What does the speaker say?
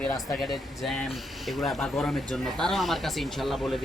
রাস্তাঘাটে জ্যাম এগুলা বা গরমের জন্য, তারাও আমার কাছে ইনশাল্লাহ বলে।